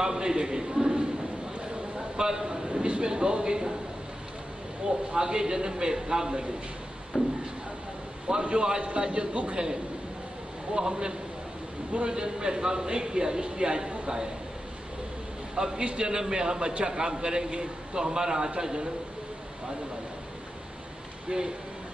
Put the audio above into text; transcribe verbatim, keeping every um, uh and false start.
काम नहीं लगेगा, पर इसमें दोगे वो आगे जन्म में काम लगेगा। और जो आज का जो दुख है वो हमने पूर्व जन्म में काम नहीं किया, इसलिए आज दुख आया है। अब इस जन्म में हम अच्छा काम करेंगे तो हमारा अच्छा जन्म आने वाला है। कि।